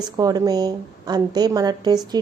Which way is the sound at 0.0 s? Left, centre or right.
Centre.